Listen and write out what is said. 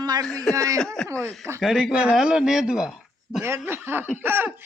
મારે બીજું અહીં શું હોય? ઘડીક વાર હાલો નેદવા. એટલે.